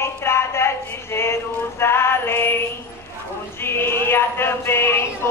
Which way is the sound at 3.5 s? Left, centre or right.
Left.